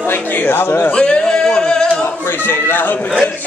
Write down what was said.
Thank you. Yes, sir. Well, I appreciate it. I hope it.